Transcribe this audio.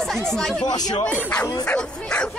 What a shot.